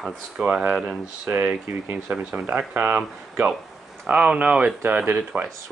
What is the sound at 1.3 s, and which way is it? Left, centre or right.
Speech, right.